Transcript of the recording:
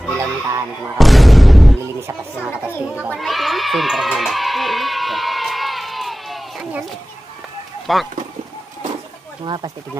Ilaw ng tahanan mga kapasti. Naglilinis sa pasti mga kapasti, di ba? Siyempre naman. Saan yan? Mga pasti, tignan.